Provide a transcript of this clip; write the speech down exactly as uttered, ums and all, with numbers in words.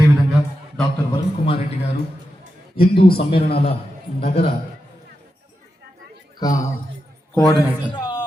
అదేవిధంగా డాక్టర్ వరుణ్ కుమార్ రెడ్డి గారు, హిందూ సమ్మేళనాల నగర కా- కోఆర్డినేటర్.